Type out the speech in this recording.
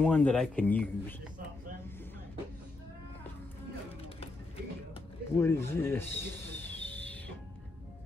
One that I can use. What is this?